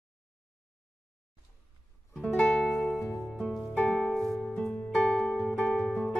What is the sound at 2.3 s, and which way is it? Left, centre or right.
Music, centre.